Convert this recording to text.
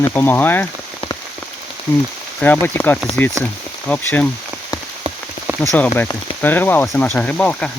Не допомагає. Треба тікати звідси. В общем, ну що робити? Перервалася наша грибалка.